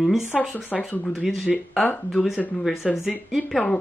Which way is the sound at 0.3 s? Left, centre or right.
Centre.